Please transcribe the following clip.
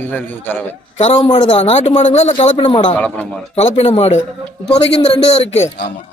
கறவை மாடு தான். நாட்டு மாடுங்களா இல்ல கலப்பின மாடா? கலப்பின மாடு. இப்போதைக்கு இந்த ரெண்டு தான் இருக்கு.